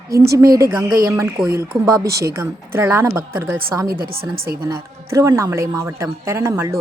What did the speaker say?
இஞ்சிமேடு கங்கையம்மன் கோயில் கும்பாபிஷேகம். திரளான பக்தர்கள் சாமி தரிசனம் செய்தனர். திருவண்ணாமலை மாவட்டம் பெரணமல்லூர்.